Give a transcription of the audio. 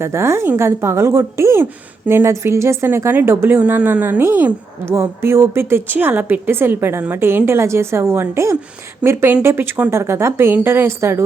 కదా, ఇంకా అది పగలగొట్టి నేను అది ఫిల్ చేస్తేనే కానీ డబ్బులు ఇవ్వనానని పిఓపి తెచ్చి అలా పెట్టేసి వెళ్ళిపోయాడు అనమాట. ఏంటి ఇలా చేసావు అంటే, మీరు పెయింట్ వేయించుకుంటారు కదా, పెయింటర్ వేస్తాడు.